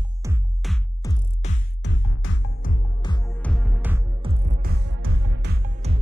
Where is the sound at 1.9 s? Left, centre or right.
Left; by 6.0 s centre.